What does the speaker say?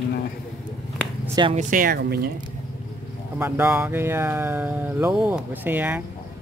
Xem cái xe của mình ấy, các bạn đo cái lỗ của cái xe ấy.